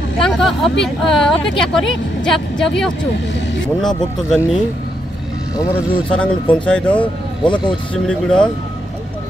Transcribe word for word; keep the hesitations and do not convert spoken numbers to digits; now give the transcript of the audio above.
ତାଙ୍କ ଅପେକ୍ଷା କରି ଜଗିଅଛୁ। ମୋ ନାଁ ଭକ୍ତ ଜାନି। ଆମର ଯେଉଁ ଚାରାଙ୍ଗୁଲ ପଞ୍ଚାୟତ, ବ୍ଲକ ହେଉଛି ଚିମିଡ଼ିଗୁଡ଼ା।